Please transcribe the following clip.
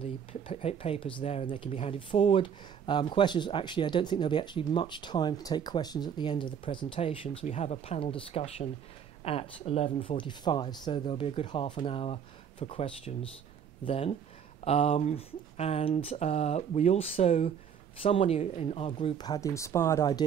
The papers there, and they can be handed forward. Questions, actually, I don't think there'll be actually much time to take questions at the end of the presentation. So we have a panel discussion at 11:45, so there'll be a good half an hour for questions then. We also, someone in our group had the inspired idea.